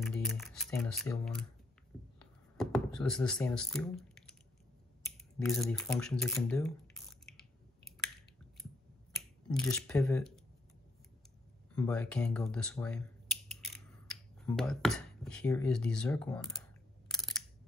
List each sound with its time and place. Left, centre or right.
0.0 s a sound: centre
2.5 s drip: centre
5.4 s speech: centre
9.5 s speech: centre
11.7 s speech: centre
17.1 s a sound: centre